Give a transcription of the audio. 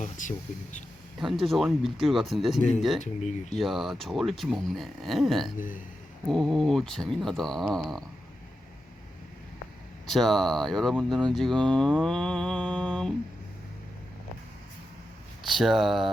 같이 먹고 있는 거죠. 현재 저건 밀귤 같은데 생긴 게? 네, 지금 밀귤. 이야, 저걸 이렇게 먹네. 네. 오, 재미나다. 자, 여러분들은 지금 자.